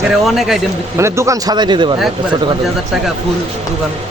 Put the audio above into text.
অনেক আইটেম বিক্রি। মানে দোকান সাজাই নিতে পারবে ছোটখাটো। একবারে 50,000 টাকা ফুল দোকান।